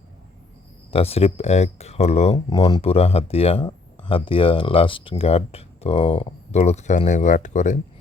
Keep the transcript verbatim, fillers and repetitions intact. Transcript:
তাসরিফ এক হলো মনপুরা হাতিয়া, হাতিয়া লাস্ট ঘাট, তো দৌলতখানে ঘাট করে।